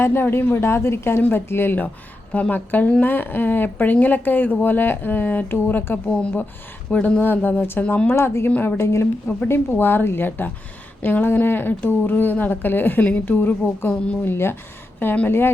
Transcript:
എവിടെയും വിടാതിരിക്കാനും പറ്റില്ലല്ലോ. അപ്പോൾ മക്കളിനെ എപ്പോഴെങ്കിലൊക്കെ ഇതുപോലെ ടൂറൊക്കെ പോകുമ്പോൾ വിടുന്നത് എന്താണെന്ന് വെച്ചാൽ, നമ്മളധികം എവിടെയെങ്കിലും എവിടെയും പോകാറില്ല കേട്ടോ. ഞങ്ങളങ്ങനെ ടൂറ് നടക്കൽ അല്ലെങ്കിൽ ടൂറ് പോക്കൊന്നുമില്ല. ഫാമിലിയായിട്ട്.